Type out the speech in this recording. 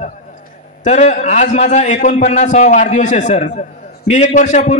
तर आज माझा 49वा वाढदिवस आहे सर. मी एक वर्षापूर्वी.